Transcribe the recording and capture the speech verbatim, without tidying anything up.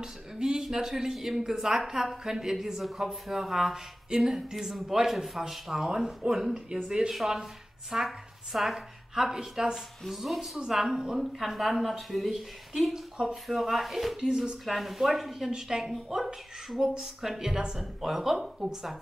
Und wie ich natürlich eben gesagt habe, könnt ihr diese Kopfhörer in diesem Beutel verstauen. Und ihr seht schon, zack, zack, habe ich das so zusammen und kann dann natürlich die Kopfhörer in dieses kleine Beutelchen stecken und schwupps könnt ihr das in eurem Rucksack.